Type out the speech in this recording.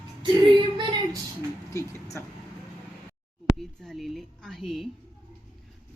3 minutes. ठीक आहे, चला. कुकीज झालेले आहे.